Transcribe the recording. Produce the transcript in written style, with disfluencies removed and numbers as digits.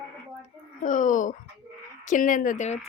ఓ కింద ఏందో తిరుగుతుంది.